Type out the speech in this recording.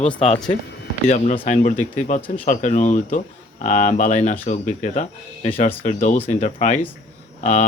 ব্যবস্থা আছে। এই যে আপনারা সাইনবোর্ড দেখতেই পাচ্ছেন, সরকারি অনুমোদিত বালাইনাশক বিক্রেতা মেসার্স ফেরদৌস এন্টারপ্রাইজ।